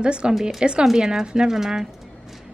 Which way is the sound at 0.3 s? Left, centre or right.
Centre.